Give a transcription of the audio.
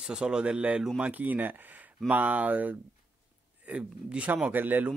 Solo delle lumachine, ma diciamo che le